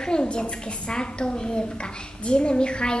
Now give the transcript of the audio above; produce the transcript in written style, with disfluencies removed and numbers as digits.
Детский сад «Улыбка», Дина Михайлова.